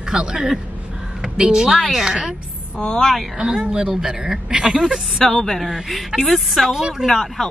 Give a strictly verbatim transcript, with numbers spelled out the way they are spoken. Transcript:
Color. They change Liar. Shapes. Liar. I'm a little bitter. I'm so bitter. He was so not helpful.